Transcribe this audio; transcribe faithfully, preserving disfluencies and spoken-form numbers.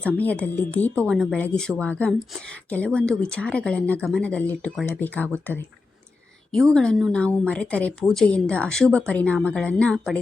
ಸಮಯದಲ್ಲಿ ದೀಪವನ್ನು ಬೆಳಗಿಸುವಾಗ ಕೆಲವೊಂದು ವಿಚಾರಗಳನ್ನು ಗಮನದಲ್ಲಿಟ್ಟುಕೊಳ್ಳಬೇಕಾಗುತ್ತದೆ. ಇವುಗಳನ್ನು ನಾವು ಮರೆತರೆ ಪೂಜೆಯಿಂದ ಅಶುಭ ಪರಿಣಾಮಗಳನ್ನು ಪಡೆ.